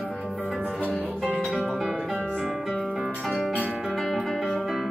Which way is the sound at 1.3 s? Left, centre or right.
Right.